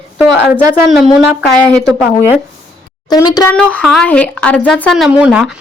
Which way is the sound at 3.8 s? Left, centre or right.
Centre.